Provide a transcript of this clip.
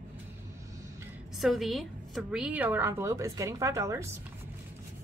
So the $3 envelope is getting $5.